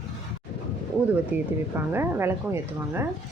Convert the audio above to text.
ஊதுவத்தி ஏற்றி வைப்பாங்க, விளக்கும் ஏற்றுவாங்க.